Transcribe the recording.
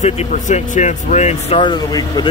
50% chance rain start of the week, but